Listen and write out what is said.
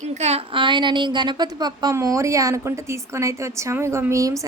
ఇంకా ఆయనని గణపతి బప్ప మోరియా అనుకుంటూ తీసుకొని అయితే వచ్చాము. ఇగో మీమ్స్.